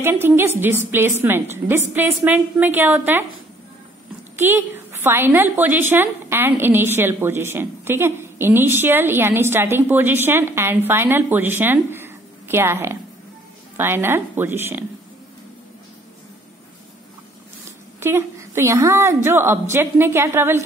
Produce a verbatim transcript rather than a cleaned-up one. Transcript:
Second thing is displacement. Displacement में क्या होता है कि final position and initial position, ठीक है, इनिशियल यानी starting position and final position क्या है, फाइनल पोजीशन, ठीक है। तो यहाँ जो ऑब्जेक्ट ने क्या ट्रेवल।